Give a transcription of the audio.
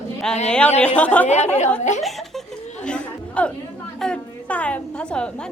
အဲမြေရောက်နေတော့ မြေရောက်နေတော့မယ် ဟုတ်အဲပါဘာဆိုမ။